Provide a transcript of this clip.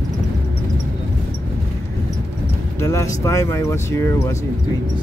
The last time I was here was in 20.